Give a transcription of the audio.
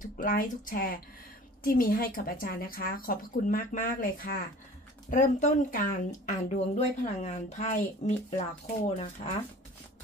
ทุกไลค์ทุกแชร์ ที่มีให้กับอาจารย์นะคะ ขอบพระคุณมากๆเลยค่ะ เริ่มต้นการอ่านดวงด้วยพลังงานไพ่มิลาโคนะคะ